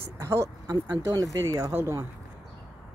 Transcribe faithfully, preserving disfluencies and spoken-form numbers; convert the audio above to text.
Hold, I'm, I'm doing the video. Hold on.